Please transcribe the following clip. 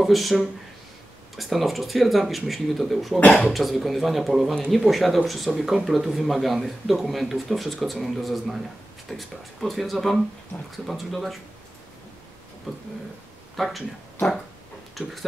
Powyższym stanowczo stwierdzam, iż myśliwy Tadeusz Łobez podczas wykonywania polowania nie posiadał przy sobie kompletu wymaganych dokumentów. To wszystko, co mam do zeznania w tej sprawie. Potwierdza pan? Tak. Chce pan coś dodać? Tak czy nie? Tak. Czy chce